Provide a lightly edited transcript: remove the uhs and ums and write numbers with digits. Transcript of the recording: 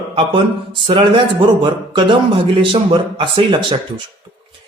आपण सरळ व्याज बरोबर कदम भागिले 100 असंही लक्षात ठेवू शकतो.